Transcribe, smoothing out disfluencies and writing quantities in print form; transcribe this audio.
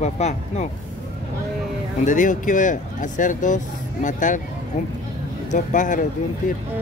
Papá, no. Donde dijo que iba a hacer dos, matar dos pájaros de un tiro.